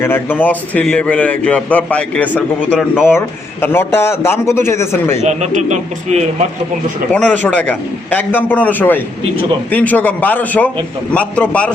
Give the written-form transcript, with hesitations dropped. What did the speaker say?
একদম অস্থির লেভেলের একজন আপনার পাইক রেসার কবুতরের নর। তার নরটা দাম কত চাইতেছেন ভাই? নটটার দাম পড়ছে মাত্র 1500 টাকা। 1500 টাকা, একদম 1500 ভাই। 300 কম। 300 কম, 1200। একদম। মাত্র।